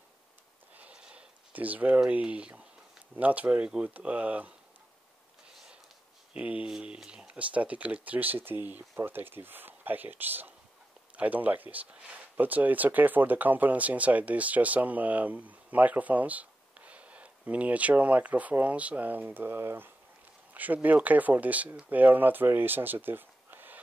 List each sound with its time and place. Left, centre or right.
0.7 s a sound: right
1.5 s speech: right
6.3 s speech: right
20.5 s speech: right